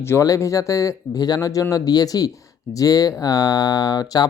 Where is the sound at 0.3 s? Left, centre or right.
Left.